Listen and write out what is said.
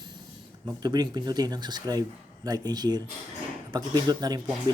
Magtubiling pindutin ang subscribe, like and share. Pakipindot na rin po ang bell.